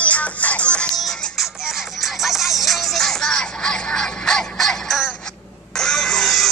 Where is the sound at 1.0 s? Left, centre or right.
Centre.